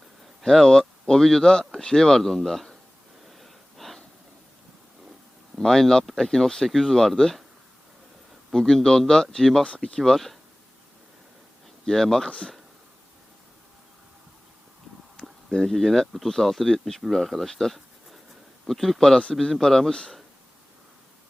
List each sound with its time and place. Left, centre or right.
0.4 s speech: centre
3.2 s a sound: centre
5.5 s speech: centre
8.5 s speech: centre
9.6 s speech: centre
10.0 s speech: centre
11.9 s speech: centre
15.4 s speech: centre